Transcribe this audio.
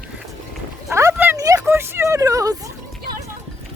Abla niye koşuyoruz?